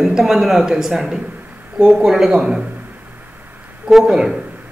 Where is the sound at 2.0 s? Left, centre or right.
Centre.